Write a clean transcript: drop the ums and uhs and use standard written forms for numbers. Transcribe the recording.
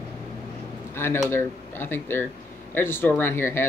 I know I think there's a store around here has